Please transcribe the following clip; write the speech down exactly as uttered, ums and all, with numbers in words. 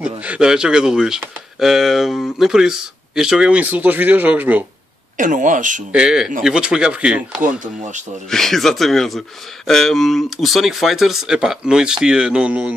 Não, este jogo é do Luís. Ahm, nem por isso. Este jogo é um insulto aos videojogos, meu. Eu não acho. Não. É, e vou-te explicar porquê. Então conta-me lá a história. Exatamente. Um, o Sonic Fighters, epá, não existia, não, não,